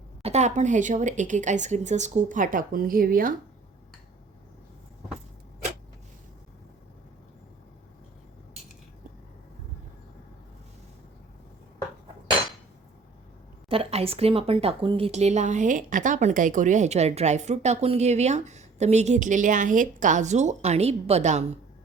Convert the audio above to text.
आता आपण ह्याच्यावर एक एक आईस्क्रीमचा स्कूप हा टाकून घेऊया. तर आईस्क्रीम आपण टाकून घेतलेला आहे. आता आपण काय करूया, ह्याच्यावर ड्रायफ्रूट टाकून घेऊया. तर मी घेतलेले आहेत काजू आणि बदाम.